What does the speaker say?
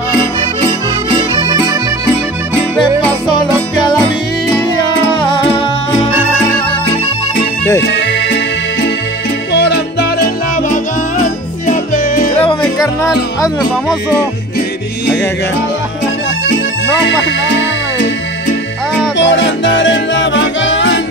Le pasó lo que a la mía. ¿Qué? Por andar en la vagancia. Grábame, carnal, hazme famoso. Acá, acá. No, más nada, güey. Ah, por andar en la vagancia.